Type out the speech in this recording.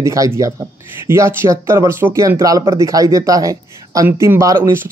दिखाई दिया था। यह 76 वर्षों के अंतराल पर दिखाई देता है। अंतिम बार 1900।